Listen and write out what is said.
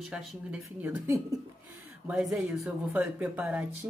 Cachinhos definidos. Mas é isso, eu vou preparar.